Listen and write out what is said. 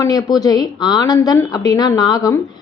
பூஜை ஆனந்தன் அப்படின்னா நாகம்.